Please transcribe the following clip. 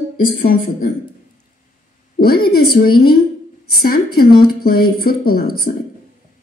Is fun for them. When it is raining, Sam cannot play football outside.